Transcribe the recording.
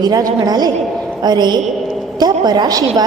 योगीराज म्हणाले, अरे, त्या पराशिवात.